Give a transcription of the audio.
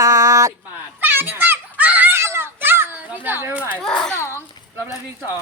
าท 10 บาท รอบแรกได้เท่าไหร่ สอง รอบแรกที่สอง